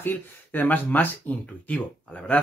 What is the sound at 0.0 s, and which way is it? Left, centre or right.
Speech, left.